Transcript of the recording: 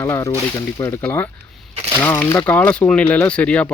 அறுவடை கண்டிப்பாக எடுக்கலாம். ஆனால் அந்த கால சூழ்நிலையில் சரியாக.